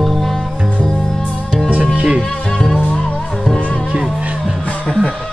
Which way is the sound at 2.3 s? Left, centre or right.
Centre.